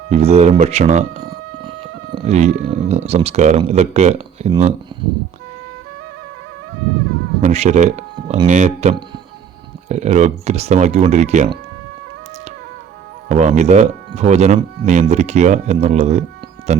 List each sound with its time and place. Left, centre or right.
0.1 s speech: right
7.4 s speech: right
13.2 s speech: right